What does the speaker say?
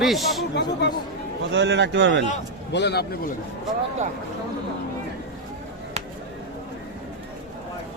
20। কত হলে রাখতে পারবেন? বলেন, আপনি বলেন।